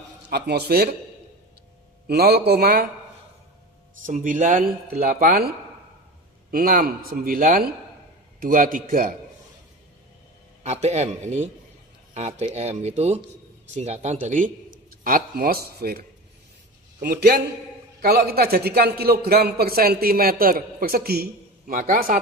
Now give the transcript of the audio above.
Atmosfer 0,986923 ATM. Ini ATM itu singkatan dari atmosfer. Kemudian kalau kita jadikan kilogram per sentimeter persegi, maka